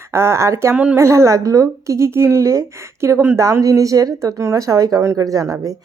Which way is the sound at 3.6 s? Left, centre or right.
Right.